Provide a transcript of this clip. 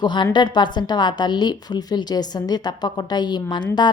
100% ఆ తల్లి ఫుల్ఫిల్ చేస్తుంది తప్పకుండా. ఈ మందార.